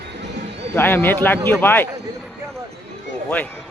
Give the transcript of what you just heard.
તો અહીંયા મેચ લાગી ગયો ભાઈ. ઓય.